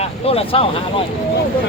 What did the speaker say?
ตัวละ2500